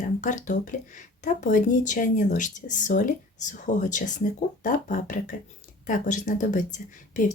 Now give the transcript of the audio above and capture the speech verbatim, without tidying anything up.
грам картоплі та по одній чайній ложці солі, сухого часнику та паприки. Також знадобиться пів